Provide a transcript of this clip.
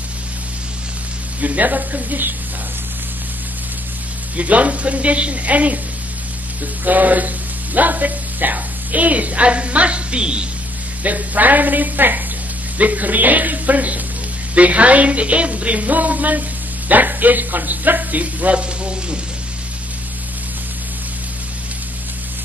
You never condition love. You don't condition anything, because love itself is and must be the primary factor, the creative principle behind every movement that is constructive throughout the whole universe.